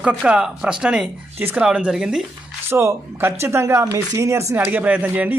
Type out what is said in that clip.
ఒక్కొక్క ప్రశ్నని తీసుకురావడం జరిగింది. సో ఖచ్చితంగా మీ సీనియర్స్ని అడిగే ప్రయత్నం చేయండి.